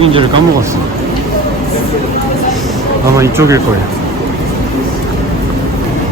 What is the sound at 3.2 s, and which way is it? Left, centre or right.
Speech, centre.